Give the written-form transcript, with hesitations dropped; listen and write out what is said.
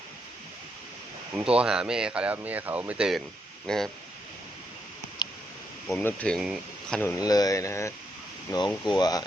ผมโทรหาแม่เขาแล้วแม่เขาไม่ตื่นนะครับ ผมนึกถึงขนุนเลยนะฮะ น้องกลัว